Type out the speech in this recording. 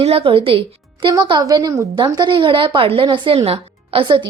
कळते तेव्हा काव्याने मुद्दाम तर हे घड्याळ पाडलं नसेल ना, असं ती.